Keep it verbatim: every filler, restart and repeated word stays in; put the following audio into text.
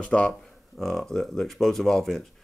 Stop uh, the, the explosive offense.